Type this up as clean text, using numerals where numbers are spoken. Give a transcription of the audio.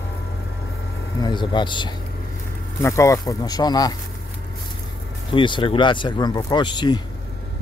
No i zobaczcie. Na kołach podnoszona. Tu jest regulacja głębokości.